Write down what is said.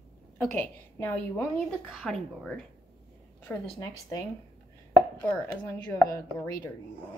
Okay, now you won't need the cutting board for this next thing, or as long as you have a grater, you won't.